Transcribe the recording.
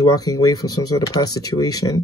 Walking away from some sort of past situation.